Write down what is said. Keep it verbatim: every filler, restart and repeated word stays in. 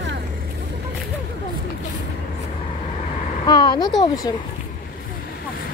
A, no dobrze.